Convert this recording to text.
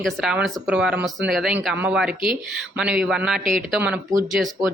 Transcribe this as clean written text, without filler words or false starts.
ఇంకా శ్రావణ శుక్రవారం వస్తుంది కదా, ఇంకా అమ్మవారికి మనం ఈ 108తో మనం పూజ చేసుకోవచ్చు.